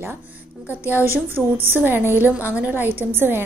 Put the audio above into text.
നമുക്ക് അത്യാവശ്യം ഫ്രൂട്ട്സ് വേണേലും അങ്ങനെയുള്ള ഐറ്റംസ്.